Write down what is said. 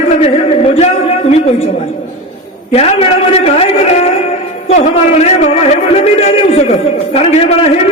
की हे बोजा तुम्ही पोहोचवा. त्या वेळामध्ये काय करा, तो हमाल म्हणे, बाबा, हे म्हणे मी नाही देऊ शकत, कारण हे मला हे.